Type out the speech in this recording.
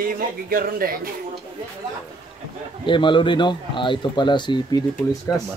Mo gigaron din. Okay, mga lodi, no? Ito pala si PD Puliscas.